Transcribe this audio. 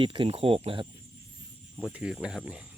ติดขึ้นโคกนะครับ บ่ถือกนะครับนี่